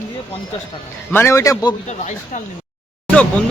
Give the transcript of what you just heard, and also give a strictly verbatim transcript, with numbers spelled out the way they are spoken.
দিয়ে পঞ্চাশ টাকা। মানে ওইটা ব- ওইটা রাইসটা। তো বন্ধু।